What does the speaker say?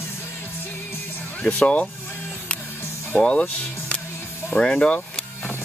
Gasol, Wallace, Randolph.